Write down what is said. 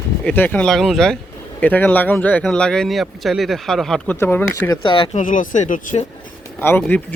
এটা এখানে লাগানো যায়, এটা এখানে লাগানো যায়। এখানে লাগাই নিয়ে আপনি চাইলে এটা হার্ড করতে পারবেন। সেক্ষেত্রে আর একটা নজল আছে, এটা হচ্ছে আরও গ্রিপ।